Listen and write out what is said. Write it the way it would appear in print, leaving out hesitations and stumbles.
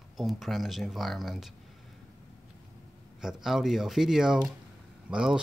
On-premise environment. Got audio, video, but also